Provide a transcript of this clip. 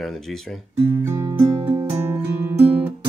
On the G string.